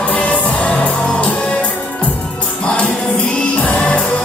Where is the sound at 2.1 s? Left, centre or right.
Centre.